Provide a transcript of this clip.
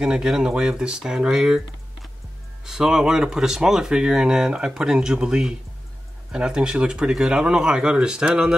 Gonna get in the way of this stand right here. So I wanted to put a smaller figure in, and I put in Jubilee, and I think she looks pretty good. I don't know how I got her to stand on that.